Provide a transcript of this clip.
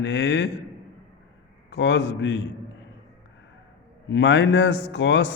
A cos B minus cos.